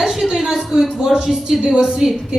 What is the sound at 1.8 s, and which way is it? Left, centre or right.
Speech, right.